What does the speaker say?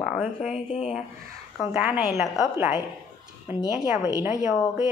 Bỏ cái con cá này lật úp lại, mình nhét gia vị nó vô cái.